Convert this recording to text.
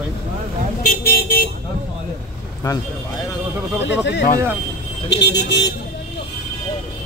चलो।